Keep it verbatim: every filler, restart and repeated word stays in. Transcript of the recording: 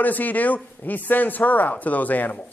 Does he do? He sends her out to those animals.